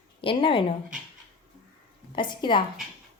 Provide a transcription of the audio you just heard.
என்ன வேணும்? பசிக்குதா?